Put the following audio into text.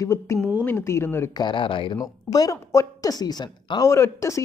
23-ന് തീരുന്ന ഒരു കരാറായിരുന്നു. വെറും ഒറ്റ സീസൺ. ആ ഒരു ഒറ്റ